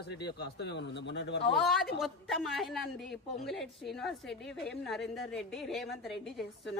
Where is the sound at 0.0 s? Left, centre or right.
Left.